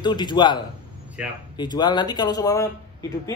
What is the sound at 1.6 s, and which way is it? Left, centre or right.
Mantra, centre.